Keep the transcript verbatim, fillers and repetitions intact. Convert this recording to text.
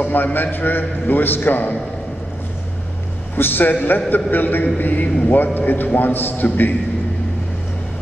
Of my mentor, Louis Kahn, who said, "Let the building be what it wants to be."